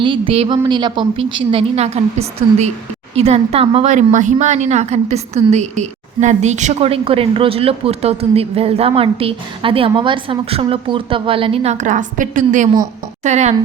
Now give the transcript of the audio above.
దేవమ్మని ఇలా పంపించిందని నాకు అనిపిస్తుంది. ఇదంతా అమ్మవారి మహిమ అని నాకు అనిపిస్తుంది. నా దీక్ష కూడా ఇంకో 2 రోజుల్లో పూర్తవుతుంది. వెళ్దాం ఆంటీ. అది అమ్మవారి సమక్షంలో పూర్తవ్వాలని నాకు రాసి పెట్టుందేమో. సరే.